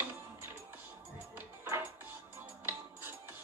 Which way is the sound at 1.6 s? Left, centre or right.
Right.